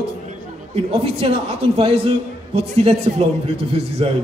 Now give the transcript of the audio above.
In offizieller Art und Weise wird es die letzte Pflaumenblüte für Sie sein.